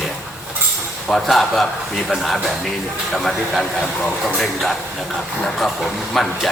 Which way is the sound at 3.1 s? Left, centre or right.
Centre.